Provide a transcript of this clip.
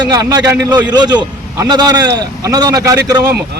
అన్నా క్యాంటీన్లో ఈరోజు అన్నదాన కార్యక్రమం.